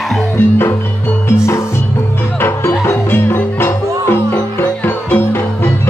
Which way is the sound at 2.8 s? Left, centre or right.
Left.